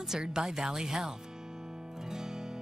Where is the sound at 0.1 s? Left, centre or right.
Right.